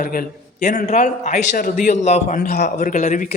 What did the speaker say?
ஏனென்றால் ஆயிஷா ரதியல்லாஹு அன்ஹா அவர்கள் அறிவிக்கிறார்கள்.